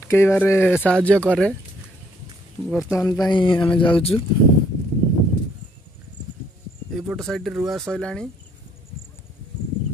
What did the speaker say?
ଅଟକେଇବାରେ ସାହାଯ୍ୟ କରେ। ବର୍ତ୍ତମାନ ପାଇଁ ଆମେ ଯାଉଛୁ। ଏଇପଟ ସାଇଡ଼ରେ ରୁଆ ସରିଲାଣି।